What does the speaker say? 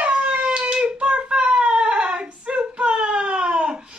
Yay! Perfect! Super!